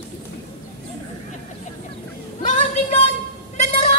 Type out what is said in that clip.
Menghentikan kendaraan.